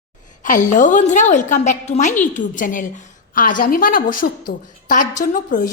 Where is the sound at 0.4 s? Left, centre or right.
Left.